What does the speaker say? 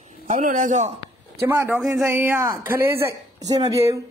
ဘာလို့လဲဆိုတော့ ကျမဒေါခင်စိန်က ခလေးစိတ်အစင်မပြေဘူး။